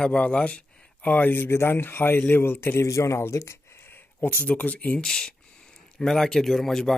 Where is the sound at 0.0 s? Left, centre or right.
Centre; by 2.9 s left.